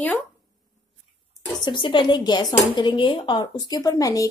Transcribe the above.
सबसे पहले gas on करेंगे और उसके ऊपर मैंने।